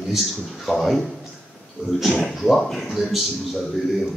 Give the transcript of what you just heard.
Ministre du Travail luxembourgeois, même si vous avez l'air.